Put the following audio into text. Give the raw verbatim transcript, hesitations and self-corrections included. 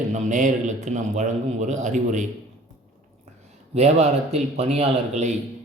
நம் நேயர்களுக்கு நாம் வழங்கும் ஒரு அறிவுரை. வியாபாரத்தில் பணியாளர்களை.